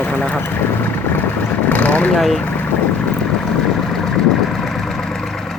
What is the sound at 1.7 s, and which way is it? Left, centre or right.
Vehicle, left.